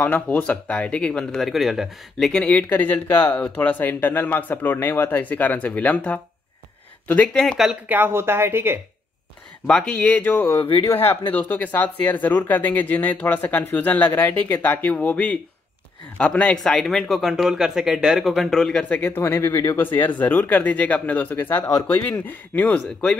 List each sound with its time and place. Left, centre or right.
0.0 s speech: centre
1.5 s speech: centre
2.7 s speech: left
7.9 s a woman's voice: right
9.7 s speech: centre
16.5 s speech: centre
19.0 s speech: left
19.8 s speech: left